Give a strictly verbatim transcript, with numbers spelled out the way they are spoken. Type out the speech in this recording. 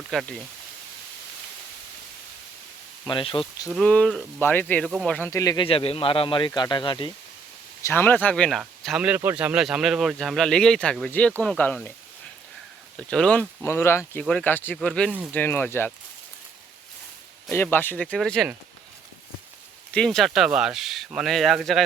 কাটি, মানে শত্রুর বাড়িতে এরকম অশান্তি লেগে যাবে, মারামারি কাটাকাটি, ঝামেলা থাকবে না, ঝামেলার পর ঝামেলা, ঝামেলার পর ঝামেলা লেগেই থাকবে যে কোনো কারণে। তো চলুন বন্ধুরা, কী করে কাজটি করবেন জেনে নেওয়া যাক। এই যে বাঁশটি দেখতে পেরেছেন, তিন চারটা বাঁশ, মানে এক জায়গায়।